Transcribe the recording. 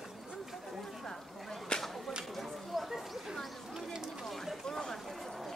でもそこか。偶然にも。